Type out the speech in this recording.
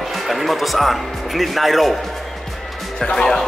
Kan niemand ons aan? Of niet, Nairo? Zeg we ja.